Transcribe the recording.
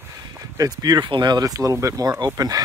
It's beautiful now that it's a little bit more open.